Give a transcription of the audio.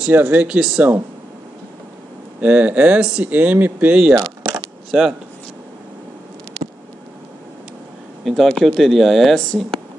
Ia ver que são S, M, P e A, certo? Então aqui eu teria S,